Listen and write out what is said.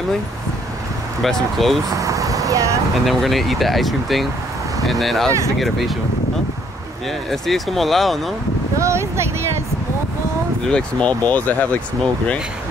Family. Buy some clothes. Yeah. And then we're going to eat that ice cream thing. And then Alex is going to get a facial. Huh? Yeah, así es como helado, no? No, it's like they are small balls. They're like small balls that have smoke, right?